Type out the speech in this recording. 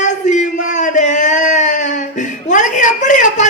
சீமானே, உனக்கு எப்படி அப்பா?